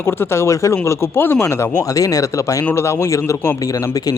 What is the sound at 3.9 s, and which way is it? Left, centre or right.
Speech, left.